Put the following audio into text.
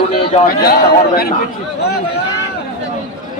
নিয়ে যাওয়ার চেষ্টা করবেন না।